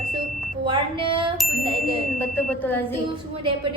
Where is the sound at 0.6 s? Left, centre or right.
Centre.